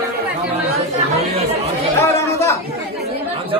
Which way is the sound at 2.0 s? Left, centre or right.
Centre.